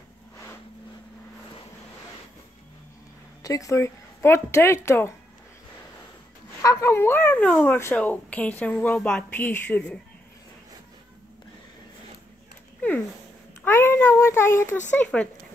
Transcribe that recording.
Take three. Potato. How come we're no showcasing Robot Peashooter? I don't know what I have to say for that.